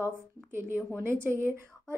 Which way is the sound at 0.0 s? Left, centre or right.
Right.